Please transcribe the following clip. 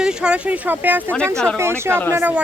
যদি সরাসরি শপে আসতে চান, শপে এসে আপনারা।